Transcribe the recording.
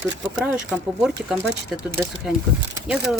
Тут по краюшкам, по бортикам, бачите, тут де сухенько. Я заливаю.